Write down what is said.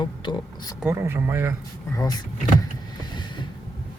Тобто скоро вже має газ.